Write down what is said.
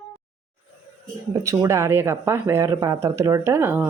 അപ്പോൾ ചൂടാറിയ കപ്പ വേറൊരു പാത്രത്തിലോട്ട്.